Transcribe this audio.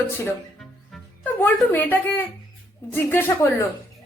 ছিল। তো বল্টু মেয়েটাকে জিজ্ঞাসা করলো।